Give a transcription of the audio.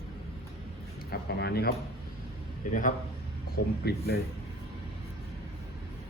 ครับประมาณนี้ครับ เห็นไหมครับ คมกริบเลย